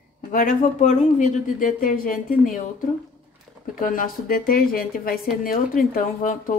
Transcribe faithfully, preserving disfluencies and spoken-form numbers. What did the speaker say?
Agora eu vou pôr um vidro de detergente neutro, porque o nosso detergente vai ser neutro, então vou, tô